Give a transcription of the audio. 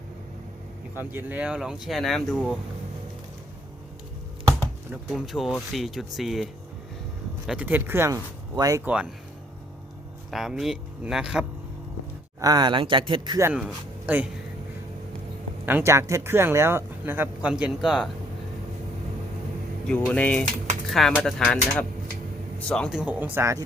มีความเย็นแล้วลองแช่น้ำดู อุณหภูมิโชว์ 4.4 แล้วจะ test เครื่องไว้ก่อน ตามนี้นะครับ หลังจาก test เครื่อง เอ้ย หลังจาก test เครื่องแล้วนะครับ ความเย็นก็ อยู่ในค่ามาตรฐานนะครับ 2-6 องศาที่